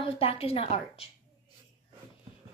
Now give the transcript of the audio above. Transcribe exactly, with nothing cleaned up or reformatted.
His back does not arch.